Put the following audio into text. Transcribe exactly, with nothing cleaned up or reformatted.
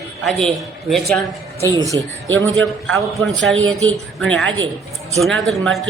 આજે વેચાણ થયું છે. એ મુજબ આવક પણ સારી હતી અને આજે જુનાગઢ માર્કેટ.